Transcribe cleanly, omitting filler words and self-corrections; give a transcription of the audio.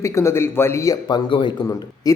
ക്കുന്നതിൽ വലിയ പങ്ക് വഹിക്കുന്നുണ്ട്.